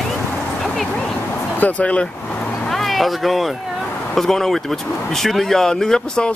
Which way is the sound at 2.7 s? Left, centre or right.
Centre.